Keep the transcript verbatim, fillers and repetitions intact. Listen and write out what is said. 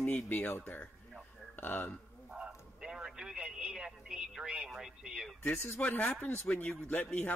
Need me out there. Um, They were doing an E S P dream right to you. This is what happens when you let me have.